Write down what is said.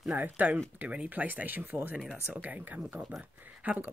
No, don't do any PlayStation 4s, any of that sort of game. Haven't got the